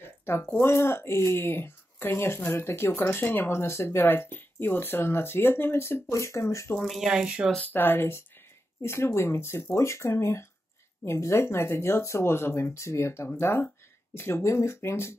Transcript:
Такое. И, конечно же, такие украшения можно собирать и вот с разноцветными цепочками, что у меня еще остались, и с любыми цепочками. Не обязательно это делать с розовым цветом, да, и с любыми, в принципе,